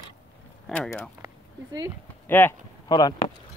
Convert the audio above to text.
There we go. You see? Yeah, hold on.